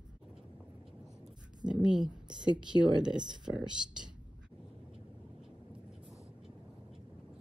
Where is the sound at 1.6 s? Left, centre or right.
Centre.